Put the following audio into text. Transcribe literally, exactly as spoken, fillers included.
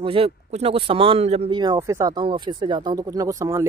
मुझे कुछ ना कुछ सामान, जब भी मैं ऑफिस आता हूँ, ऑफिस से जाता हूँ तो कुछ ना कुछ सामान ले।